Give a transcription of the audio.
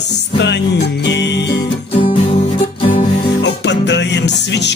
Останній. Опадаєм.